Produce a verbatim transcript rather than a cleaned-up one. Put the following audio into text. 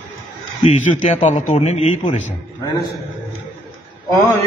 हिजो त्यहाँ तल तोड्ने पनि यही पो रहेछ। होइन। अँ।